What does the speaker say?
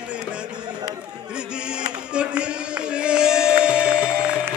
නදී රිදී කොටිල්ලේ.